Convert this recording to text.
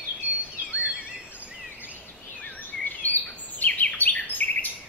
(no speech)